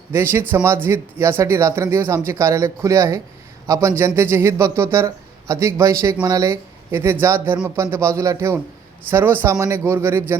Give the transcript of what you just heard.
देशहित, समाजहित यासाठी रात्रंदिवस आमचे कार्यालय खुले आहे. आपण जनतेचे हित बघतो. तर अतिकभाई शेख म्हणाले, येथे जात, धर्म, पंथ बाजूला ठेवून सर्वसामान्य गोरगरीब जन.